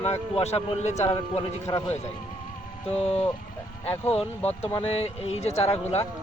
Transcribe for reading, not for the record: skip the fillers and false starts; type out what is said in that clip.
কুয়াশা পড়লে চারার কোয়ালিটি খারাপ হয়ে যায়। তো এখন বর্তমানে এই যে চারাগুলা,